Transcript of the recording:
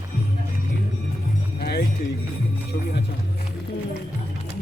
হ্যাঁ, এই তো, এই ছবি আছে। হুম।